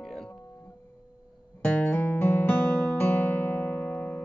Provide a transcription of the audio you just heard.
Again.